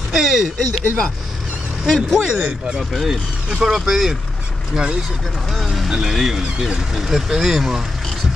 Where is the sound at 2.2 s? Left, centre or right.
Centre.